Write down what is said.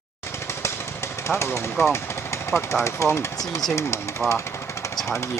黑龍江北大荒知青文化產業。